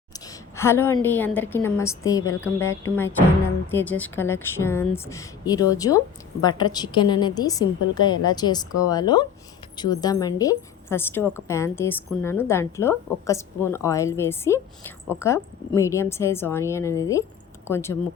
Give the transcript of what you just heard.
Hello అండి, అందరికీ నమస్తే. Welcome back to my channel Tejas collections. ఈరోజు బటర్ చికెన్ అనేది సింపుల్గా ఎలా చేసుకోవాలో చూద్దామండి. ఫస్ట్ ఒక ప్యాన్ తీసుకున్నాను. దాంట్లో ఒక స్పూన్ ఆయిల్ వేసి ఒక medium size onion అనేది కొంచెం.